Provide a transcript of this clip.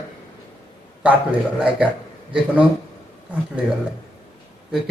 Card লইবার lie, I card, যে কোনো card লইবার লাই।